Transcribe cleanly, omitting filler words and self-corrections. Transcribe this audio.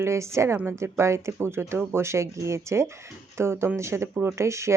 এসছে আর আমাদের বাড়িতে পুজোতেও বসে গিয়েছে। তো তোমাদের সাথে পুরোটাই শেয়ার।